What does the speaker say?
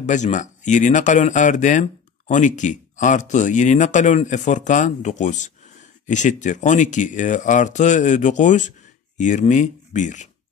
بجمع yerine kalan Erdem 12 artı yerine kalan Furkan 9 eşittir. 12 artı 9 21.